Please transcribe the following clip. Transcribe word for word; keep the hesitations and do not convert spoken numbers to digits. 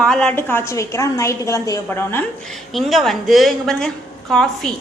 பாலாட்டு காய்ச்சி வைக்கிறேன், நைட்டுக்கெல்லாம் தேவைப்படும்னு. இங்கே வந்து இங்கே பாருங்கள், காஃபி.